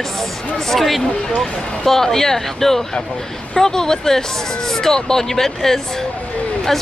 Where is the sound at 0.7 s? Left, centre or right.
Centre.